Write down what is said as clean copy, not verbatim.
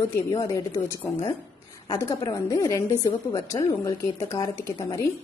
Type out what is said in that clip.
தேவையோ அதை எடுத்து வச்சுக்கோங்க. அதுக்கப்புறம் வந்து 2 சிவப்பு வற்றல் உங்களுக்கு ஏற்ற காரத்துக்கு ஏற்ற மாதிரி.